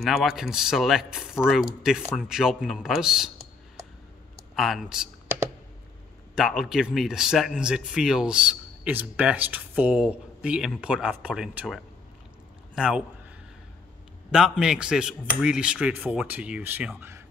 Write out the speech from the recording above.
Now I can select through different job numbers and that'll give me the settings it feels is best for the input I've put into it. Now, that makes this really straightforward to use. You know,